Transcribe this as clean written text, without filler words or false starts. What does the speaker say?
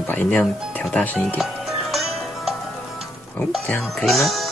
把音量调大声一点。哦，这样可以吗？